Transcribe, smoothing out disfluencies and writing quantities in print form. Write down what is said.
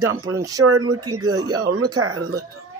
Dumpling sure looking good, y'all. Look how it looking.